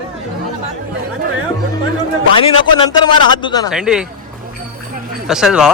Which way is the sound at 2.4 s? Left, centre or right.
Centre.